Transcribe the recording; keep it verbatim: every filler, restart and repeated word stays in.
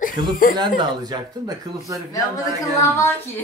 Kılıf falan da alacaktım da kılıfları falan Ben bunu daha gelmemiş. kullanmam ki.